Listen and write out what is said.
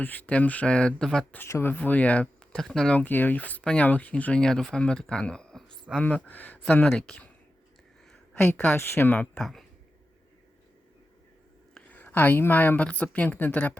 Tym, że dowartościowywuje technologię i wspaniałych inżynierów Amerykanów z Ameryki. Hejka, siema, pa. A i mają bardzo piękny drapacz.